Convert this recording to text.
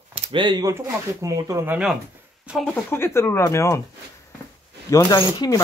왜 이걸 조그맣게 구멍을 뚫었냐면 처음부터 크게 뚫으려면 연장이 힘이